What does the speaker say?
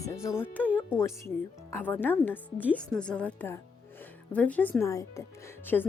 Золотою осінню, а вона в нас дійсно золота. Ви вже знаєте, що з